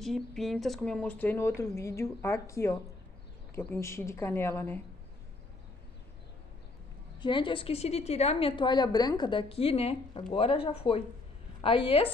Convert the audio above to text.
De pintas, como eu mostrei no outro vídeo aqui, ó. Que eu enchi de canela, né? Gente, eu esqueci de tirar minha toalha branca daqui, né? Agora já foi. Aí.